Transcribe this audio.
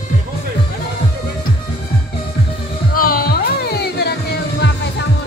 Ay, pero qué guapa esa.